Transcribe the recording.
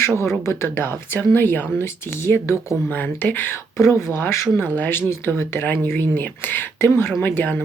Вашого роботодавця в наявності є документи про вашу належність до ветеранів війни. Тим громадянам,